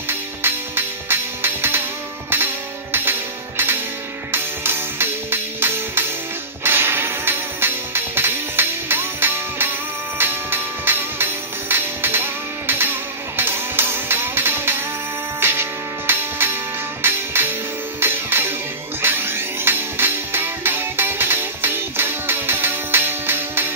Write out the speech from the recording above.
変わらない物語。不意にぎゅっと抱きしめたら、ほらまた笑顔が咲いたよ。冷めた日常。